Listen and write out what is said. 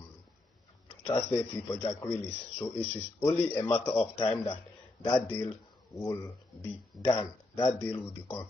transfer fee for Jack Grealish. So it is only a matter of time that that deal will be done. That deal will be confirmed.